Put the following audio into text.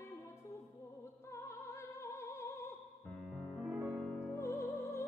Moi tous vos talents.